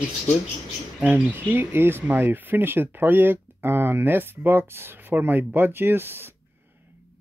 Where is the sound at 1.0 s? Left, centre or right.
Right.